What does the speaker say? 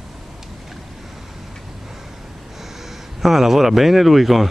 Ah, lavora bene lui con.